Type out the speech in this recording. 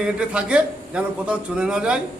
এঁটে থাকে, যেন কোথাও চলে না যায়।